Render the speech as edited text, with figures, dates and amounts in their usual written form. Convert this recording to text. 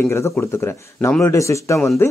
அப்படிங்கிறத கொடுத்துக்கிறேன். நம்மளுடைய சிஸ்டம் வந்து